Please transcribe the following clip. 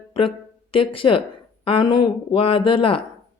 प्रत्यक्ष अनुवादला.